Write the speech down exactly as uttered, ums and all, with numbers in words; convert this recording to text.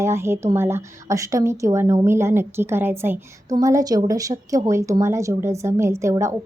आहे तुम्हाला अष्टमी किंवा नवमीला नक्की करायचा आहे. तुम्हाला जेवढं शक्य होईल, तुम्हाला जेवढं जमेल तेवढा.